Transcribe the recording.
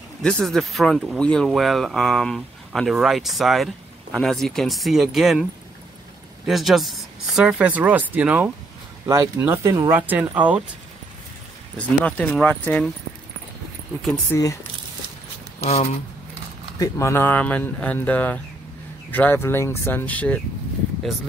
This is the front wheel well on the right side, and as you can see again, there's just surface rust, you know, like nothing rotten out. There's nothing rotten. You can see pitman arm and drive links and shit. There's